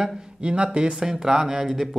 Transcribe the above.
e na terça entrar, né, ali depois.